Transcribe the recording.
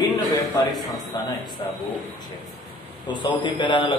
બિન વેપારી સંસ્થાના હિસાબો છે. તો સૌથી પહેલા.